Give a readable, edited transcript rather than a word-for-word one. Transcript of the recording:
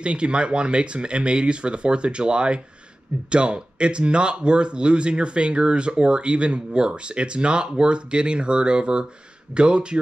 Think you might want to make some M80s for the 4th of July? Don't. It's not worth losing your fingers, or even worse. It's not worth getting hurt over. Go to your